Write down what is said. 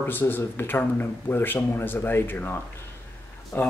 Purposes of determining whether someone is of age or not.